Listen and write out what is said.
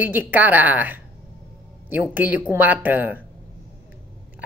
De cará e 1 quilo de cumatã.